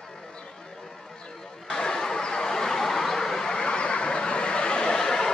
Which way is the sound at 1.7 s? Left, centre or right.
Centre.